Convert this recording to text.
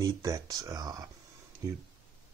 Need that you.